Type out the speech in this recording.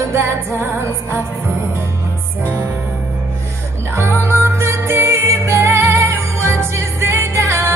Bad times, I feel myself. And I'm off the deep end, watch as they die.